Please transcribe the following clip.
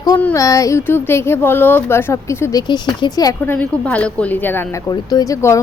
এখন ইউটিউব দেখে বলো বা সব কিছু দেখে শিখেছি, এখন আমি খুব ভালো কলিজা রান্না করি। তো এই যে গরম।